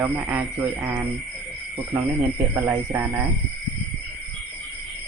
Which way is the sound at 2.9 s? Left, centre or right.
Right.